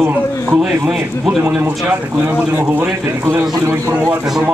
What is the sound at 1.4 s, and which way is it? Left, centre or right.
Speech, right.